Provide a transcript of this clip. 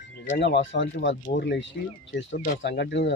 నిజంగా వాస్తవానికి వాళ్ళు బోర్లు వేసి చేస్తారు. దాని సంఘటన.